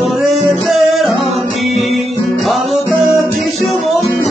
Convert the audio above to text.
রাখি, ভালো থাকিস বন্ধু।